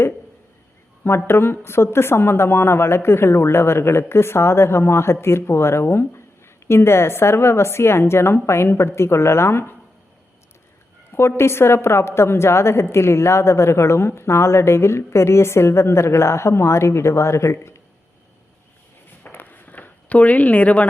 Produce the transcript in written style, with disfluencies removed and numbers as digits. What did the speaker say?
மற்றும் சொத்து சம்பந்தமான வழக்குகள் உள்ளவர்களுக்கு சாதகமாக தீர்ப்பு வரவும் இந்த சர்வவசிய அஞ்சனம் பயன்படுத்தி கொள்ளலாம். கோட்டீஸ்வர பிராப்தம் ஜாதகத்தில் இல்லாதவர்களும் நாளடைவில் பெரிய செல்வந்தர்களாக மாறிவிடுவார்கள். தொழில் நிறுவன.